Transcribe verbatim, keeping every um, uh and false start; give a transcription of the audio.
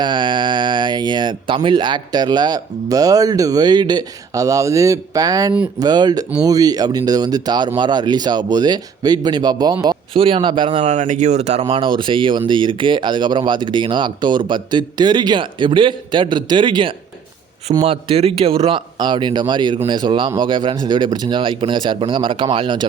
Tamil ஆக்டரில் world wide, அதாவது pan world movie அப்படின்றது வந்து தாறுமாறாக ரிலீஸ் ஆக போகுது. வெயிட் பண்ணி பார்ப்போம். சூர்யானா பிறந்த நாள் அன்னைக்கு ஒரு தரமான ஒரு செய்கை வந்து இருக்குது. அதுக்கப்புறம் பார்த்துக்கிட்டிங்கன்னா அக்டோபர் பத்து தெரிக்கும். எப்படி தேட்ரு தெரிக்கும், சும்மா தெறிக்க விட்றான் அப்படின்ற மாதிரி இருக்குன்னே சொல்லலாம். ஓகே ஃப்ரெண்ட்ஸ், இந்த வீடியோ பிடிச்சிருந்தாலும் லைக் பண்ணுங்கள், ஷேர் பண்ணுங்கள், மறக்காமல் ஆல்.